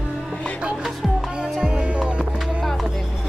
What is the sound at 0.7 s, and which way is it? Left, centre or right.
Music, centre.